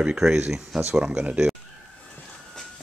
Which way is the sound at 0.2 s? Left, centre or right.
Centre.